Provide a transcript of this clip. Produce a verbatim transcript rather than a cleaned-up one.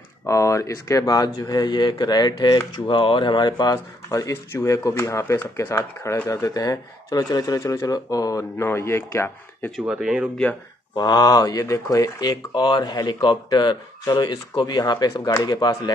और इसके बाद जो है ये एक रैट है, एक चूहा और है हमारे पास, और इस चूहे को भी यहाँ पे सबके साथ खड़े कर देते हैं। चलो चलो चलो चलो चलो। ओ नो, ये क्या, ये चूहा तो यहीं रुक गया। वाह, ये देखो एक और हेलीकॉप्टर। चलो इसको भी यहाँ पे सब गाड़ी के पास।